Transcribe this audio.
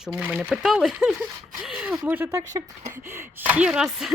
Чому мене питали? Може так, щоб ще раз.